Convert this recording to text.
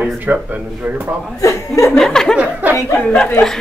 Your trip and enjoy your prom. Thank you, thank you.